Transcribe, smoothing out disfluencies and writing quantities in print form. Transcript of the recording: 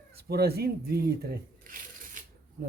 Споразин 2 літри. На